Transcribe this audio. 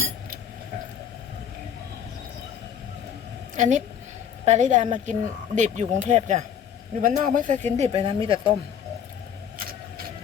อันนี้ ปาริดามากินดิบอยู่กรุงเทพจ้ะ อยู่บ้านนอกไม่เคยกินดิบเลยนะ มีแต่ต้ม